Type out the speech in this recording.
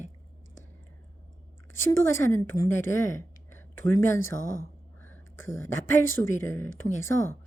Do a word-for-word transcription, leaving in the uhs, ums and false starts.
신부가 사는 동네를 돌면서 그 나팔 소리를 통해서.